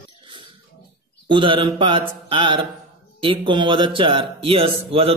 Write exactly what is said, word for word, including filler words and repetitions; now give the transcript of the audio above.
उदाहरण पाच, आर एक कोमा वजा चार, एस वजा.